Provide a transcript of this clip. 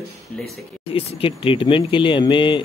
ले सके। इसके ट्रीटमेंट के लिए हमें